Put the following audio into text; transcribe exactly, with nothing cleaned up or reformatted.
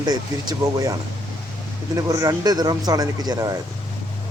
തിരിച്ചു പോവുകയാണ്. ഇതിന് വെറും രണ്ട് ദിർഹംസാണ് എനിക്ക് ചിലവായത്.